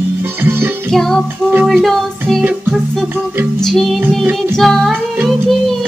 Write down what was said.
क्या फूलों से खुशबू छीन ली जाएगी।